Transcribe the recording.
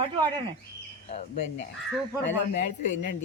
പാട്ട് പാടണേ. പിന്നെ സൂപ്പർ. വല്ലതും മേടിച്ച് തിന്നണ്ടി.